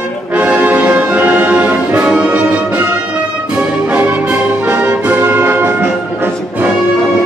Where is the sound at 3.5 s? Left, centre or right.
Centre.